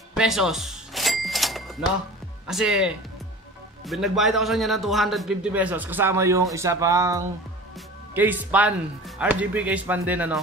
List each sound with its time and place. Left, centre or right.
0.1 s music: centre
2.4 s a man's voice: centre